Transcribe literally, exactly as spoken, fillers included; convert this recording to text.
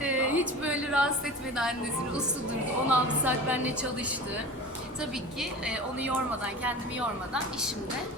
Hiç böyle rahatsız etmedi annesini, uslu durdu. on altı saat benimle çalıştı. Tabii ki e, onu yormadan, kendimi yormadan işimde.